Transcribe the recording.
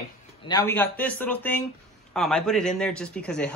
Now we got this little thing. I put it in there just because it